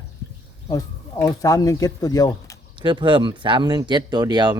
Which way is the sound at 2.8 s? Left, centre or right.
Centre.